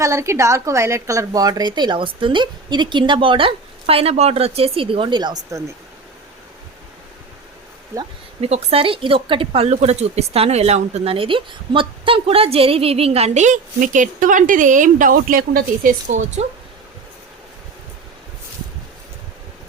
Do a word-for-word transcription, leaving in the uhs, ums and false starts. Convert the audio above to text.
కలర్కి dark violet colour border అయితే ఇలా వస్తుంది. ఇది కింద బార్డర్, పైన బార్డర్ వచ్చేసి ఇదిగోండి ఇలా వస్తుంది. ఇలా మీకు ఒకసారి ఇది ఒక్కటి పళ్ళు కూడా చూపిస్తాను ఎలా ఉంటుంది అనేది. మొత్తం కూడా జెరీ వీవింగ్ అండి. మీకు ఎటువంటిది ఏం డౌట్ లేకుండా తీసేసుకోవచ్చు.